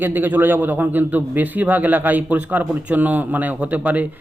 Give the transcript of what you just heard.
দিকে চলে যাব তখন কিন্তু বেশিরভাগ এলাকায় পরিষ্কার পরিচ্ছন্ন মানে হতে পারে।